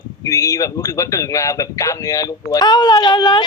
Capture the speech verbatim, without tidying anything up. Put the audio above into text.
อยู่ดีๆแบบรู้สึกว่าตื่นมาแบบกล้ามเนื้อรู้ตัว เอาละละละ